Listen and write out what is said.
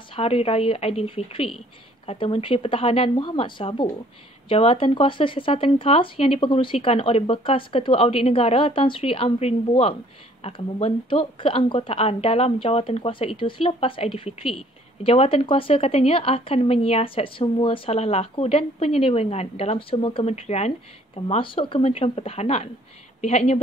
Hari Raya Aidilfitri, kata Menteri Pertahanan Mohamad Sabu. Jawatan Kuasa Siasatan Khas yang dipengerusikan oleh bekas Ketua Audit Negara Tan Sri Ambrin Buang akan membentuk keanggotaan dalam jawatan kuasa itu selepas Aidilfitri. Jawatan kuasa katanya akan menyiasat semua salah laku dan penyelewengan dalam semua kementerian termasuk Kementerian Pertahanan. Pihaknya.